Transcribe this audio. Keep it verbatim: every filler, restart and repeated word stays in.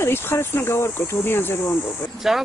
ის მხარეც უნდა გავარკვიოთ ონიანზე რო ამბობენ. ძალიან.